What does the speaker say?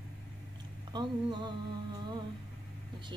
Allah. Okay.